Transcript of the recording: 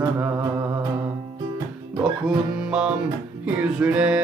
Sana dokunmam yüzüne.